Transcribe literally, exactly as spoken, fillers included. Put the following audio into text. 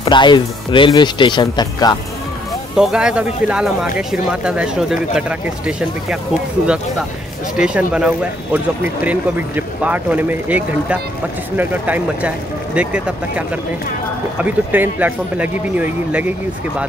Price railway station तक का। तो गाइस अभी फ़िलहाल हम आ गए श्री माता वैष्णो देवी कटरा के स्टेशन पे। क्या खूबसूरत सा स्टेशन बना हुआ है और जो अपनी ट्रेन को अभी डिपार्ट होने में एक घंटा पच्चीस मिनट का टाइम बचा है। देखते हैं तब तक क्या करते हैं। तो अभी तो ट्रेन प्लेटफॉर्म पे लगी भी नहीं होगी, लगेगी उसके बाद।